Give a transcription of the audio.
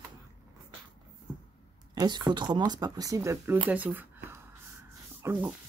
Elle se fait autrement, c'est pas possible. L'autre, elle s'ouvre.